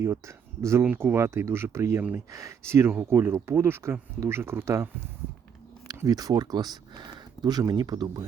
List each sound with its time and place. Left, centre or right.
0.0 s speech: right
2.0 s speech: right
2.3 s speech: right
6.1 s speech: right